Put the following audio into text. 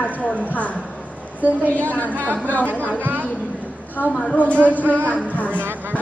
ชนค่ะ ซึ่งได้มีการสำรองหลายทีมเข้ามาร่วมด้วยช่วยกันค่ะ